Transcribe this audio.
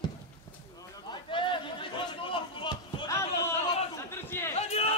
Bravo! Zadrži je!